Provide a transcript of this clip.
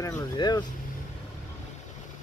En los videos.